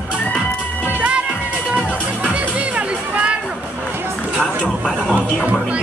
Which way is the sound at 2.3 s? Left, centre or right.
Right.